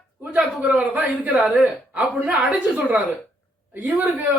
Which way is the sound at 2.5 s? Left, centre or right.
Right.